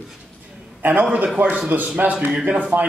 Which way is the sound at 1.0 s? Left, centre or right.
Right.